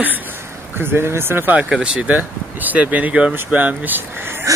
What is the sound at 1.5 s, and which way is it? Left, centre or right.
Speech, centre.